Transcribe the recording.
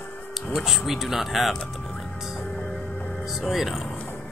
Which we do not have at the moment. So, you know.